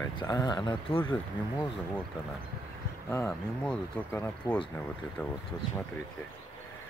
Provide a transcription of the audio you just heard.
А, она тоже мимоза, вот она. А, мимоза, только она поздняя, вот это вот, вот смотрите.